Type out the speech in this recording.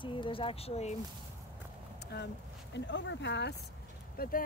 See, there's actually an overpass, but then